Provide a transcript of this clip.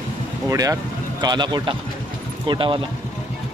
वो बढ़िया काला कोटा, कोटा वाला।